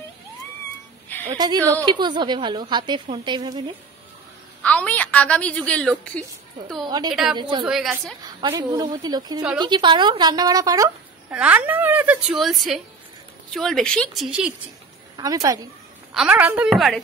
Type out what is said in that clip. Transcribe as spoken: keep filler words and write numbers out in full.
ওটা দিয়ে লক্ষ্মী পোজ হবে ভালো, হাতে ফোনটা এইভাবে নে। আমি আগামী যুগের লক্ষ্মী। তো এটা পোজ হয়ে গেছে। অনেক গুণবতী লক্ষ্মী। তুমি কি কি পারো? রান্না বাড়া পারো? রান্না বাড়া তো চলছে, চলবে, শিখছি শিখছি। আমি পারি, আমার বান্ধবী পারে।